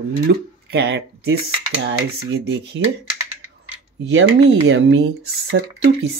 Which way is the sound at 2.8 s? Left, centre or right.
Right.